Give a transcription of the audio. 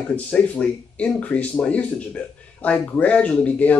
Could safely increase my usage a bit. I gradually began